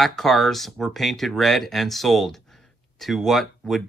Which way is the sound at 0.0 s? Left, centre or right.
Centre.